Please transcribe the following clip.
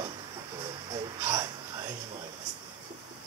はい、ハエにもありますね。